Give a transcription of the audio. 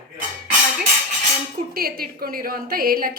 ಹಾಗೆ ನಾನು ಕುಟ್ಟಿ ಎತ್ತಿಟ್ಕೊಂಡಿರೋ ಅಂಥ ಏಲಕ್ಕಿ.